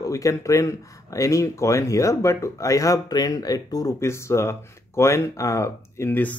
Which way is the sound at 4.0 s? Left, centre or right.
Left.